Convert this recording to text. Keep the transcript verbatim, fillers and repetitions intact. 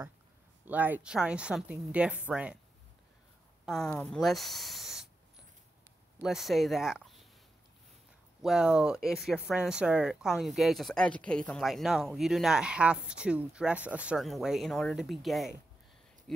Like trying something different. Um, let's, let's say that. Well, if your friends are calling you gay, just educate them. Like, no, you do not have to dress a certain way in order to be gay. You